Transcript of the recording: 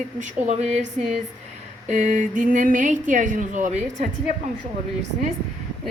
Etmiş olabilirsiniz. Dinlenmeye ihtiyacınız olabilir. Tatil yapmamış olabilirsiniz.